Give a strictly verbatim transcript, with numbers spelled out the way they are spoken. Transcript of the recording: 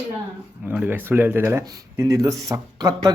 ನೋಡಿ ಗೈಸ್, ಸುಳ್ಳು ಹೇಳ್ತಾ ಇದ್ದಾಳೆ. ತಿಂದಿದ್ಲು ಸಖತ್ತಾಗಿ.